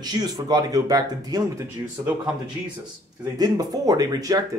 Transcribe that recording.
Jews for God to go back to dealing with the Jews, so they'll come to Jesus. Because they didn't before, they rejected.